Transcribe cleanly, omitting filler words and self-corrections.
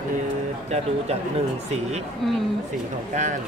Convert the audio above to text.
คือจะดูจากหนึ่งสี อืม สีของก้าน